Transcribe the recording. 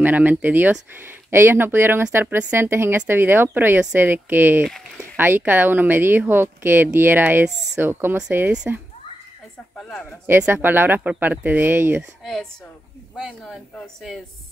Primeramente Dios. Ellos no pudieron estar presentes en este video, pero yo sé de que ahí cada uno me dijo que diera eso, ¿cómo se dice? Esas palabras. Esas palabras por parte de ellos. Eso. Bueno, entonces.